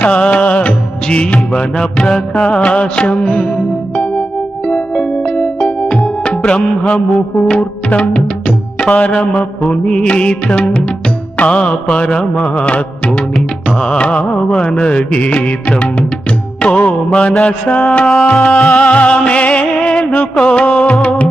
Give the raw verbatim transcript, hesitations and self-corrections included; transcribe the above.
జీవన ప్రకాశం. బ్రహ్మ ముహూర్తం పరమ పునీతం, ఆ పరమాత్ముని పావన గీతం. ఓ మనసా మేలుకో.